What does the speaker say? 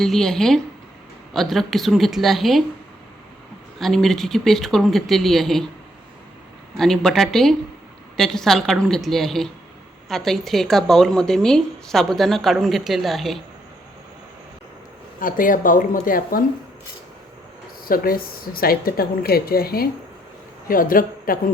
आहे. अद्रक किसून घेतलं आहे आणि मिरचीची पेस्ट करून घेतलेली आहे आणि बटाटे त्याचे साल काढून घेतले आहे. आता इथे एका बाउलमध्ये मी साबुदाणा काढून घेतलेला आहे. आता या बाउलमध्ये आपण सगळे साहित्य टाकून घ्यायचे आहे. हे अद्रक टाकून.